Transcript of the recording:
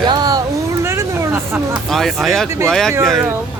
Ya uğurların uğurlusunuz. Ayak bu, ayak yani.